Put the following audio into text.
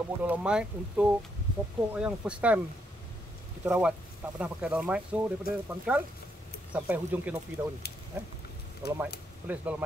Dolomite untuk pokok yang first time kita rawat, tak pernah pakai dolomite. So daripada pangkal sampai hujung kanopi daun, dolomite, place dolomite.